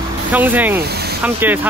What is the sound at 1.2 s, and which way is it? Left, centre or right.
Speech, centre.